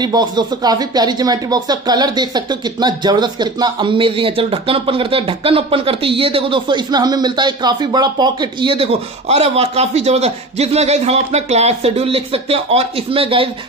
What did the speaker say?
Box दोस्तों, काफी प्यारी ज्योमेट्री बॉक्स है। कलर देख सकते हो कितना जबरदस्त, कितना अमेजिंग है। चलो ढक्कन ओपन करते हैं। ढक्कन ओपन करते हैं, ये देखो दोस्तों इसमें हमें मिलता है काफी बड़ा पॉकेट। ये देखो, अरे वाह काफी जबरदस्त, जिसमें गाइस हम अपना क्लास शेड्यूल लिख सकते हैं और इसमें गाइस